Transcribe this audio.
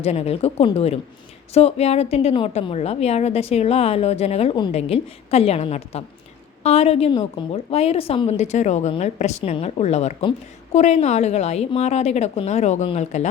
ആലോചനകൾക്ക് കൊണ്ടുവരും. സോ വ്യാഴത്തിന്റെ നോട്ടമുള്ള വ്യാഴദശയുള്ള ആലോചനകൾ ഉണ്ടെങ്കിൽ കല്യാണം നടത്താം. ആരോഗ്യം നോക്കുമ്പോൾ വയറ് സംബന്ധിച്ച രോഗങ്ങൾ, പ്രശ്നങ്ങൾ ഉള്ളവർക്കും കുറേ നാളുകളായി മാറാതെ കിടക്കുന്ന രോഗങ്ങൾക്കെല്ലാം.